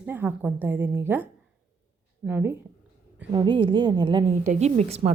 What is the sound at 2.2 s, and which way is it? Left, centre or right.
Speech, centre.